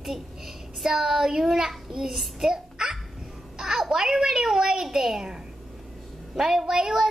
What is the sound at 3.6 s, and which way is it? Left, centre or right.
A woman's voice, centre.